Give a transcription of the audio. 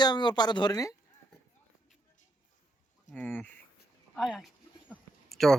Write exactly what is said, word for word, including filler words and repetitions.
আমি ওর পারে ধরিনি। হুম। আয় আয়। চ।